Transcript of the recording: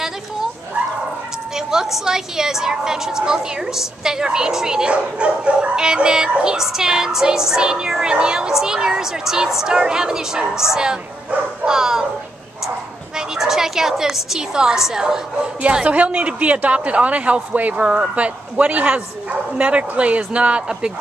Medical. It looks like he has ear infections, both ears, that are being treated. And then he's 10, so he's a senior, and you know, with seniors, their teeth start having issues. So, might need to check out those teeth also. Yeah, so he'll need to be adopted on a health waiver, but what he has medically is not a big